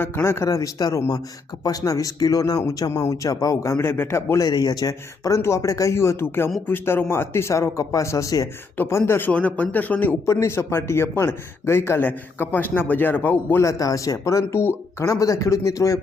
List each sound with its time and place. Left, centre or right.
0.0 s speech: left
0.5 s speech: left
4.4 s speech: left
8.9 s a man's voice: left
10.2 s a man's voice: left
13.6 s speech: left